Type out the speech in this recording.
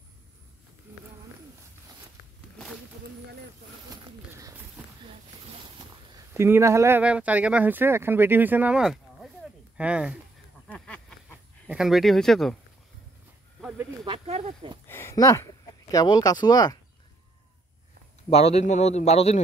তিন কিনা হলে চারিখানা হয়েছে, এখন বেটি হয়েছে না আমার। হ্যাঁ, এখন বেটি হয়েছে তো। না, কেবল কাসুয়া 12 দিন 15 দিন 12 দিন।